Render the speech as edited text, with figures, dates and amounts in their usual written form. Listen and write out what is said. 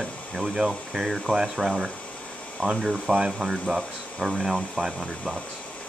Here we go, carrier class router, under 500 bucks, around 500 bucks.